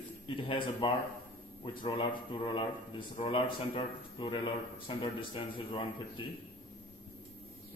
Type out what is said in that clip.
It has a bar with roller to roller. This roller center to roller center distance is 150.